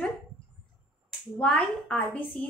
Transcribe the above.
Why RBCs